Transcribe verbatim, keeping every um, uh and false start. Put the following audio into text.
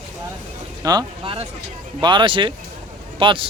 हां, बाराशे पाच.